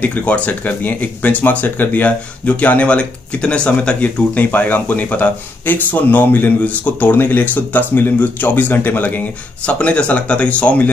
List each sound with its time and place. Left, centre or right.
0.0 s speech: left
9.7 s speech: centre